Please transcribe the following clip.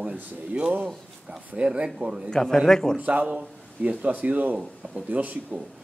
Con el sello Café Record. Café Record. Impulsado, y esto ha sido apoteósico.